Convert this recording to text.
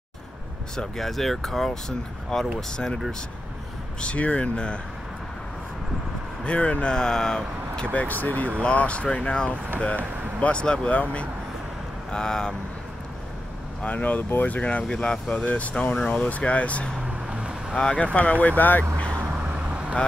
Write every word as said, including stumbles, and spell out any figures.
What's up, guys? Erik Karlsson, Ottawa Senators. Just here in uh, I'm here in uh, Quebec City, lost right now. The bus left without me. Um, I know the boys are gonna have a good laugh about this. Stoner, all those guys. Uh, I gotta find my way back. Uh,